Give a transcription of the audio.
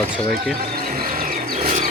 সবাইকে।